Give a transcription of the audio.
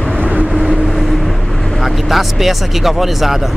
Aqui tá as peças aqui galvanizadas.